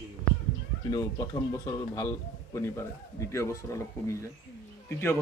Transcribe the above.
কিন্তু প্ৰথম বছৰ ভাল কণী পাৰে, দ্বিতীয় বছৰ অলপ কমি যায়, তৃতীয়।